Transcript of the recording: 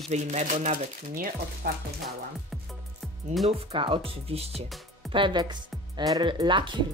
Wyjmę, bo nawet nie odpakowałam. Nówka oczywiście. Pewex, lakier